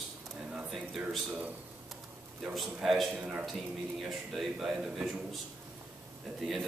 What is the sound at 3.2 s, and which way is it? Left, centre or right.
Speech, centre.